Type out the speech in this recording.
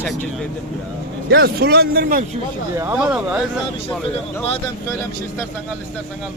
8 dedim ya. Ya sulandırma şu işi ya. Aman abi hayırlı Ben sana bir şey söyleyeyim. Madem söylemiş, istersen al istersen alma.